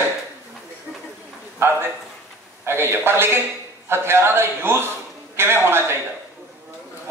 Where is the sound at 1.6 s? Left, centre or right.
Right.